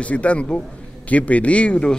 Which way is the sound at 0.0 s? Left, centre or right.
Left.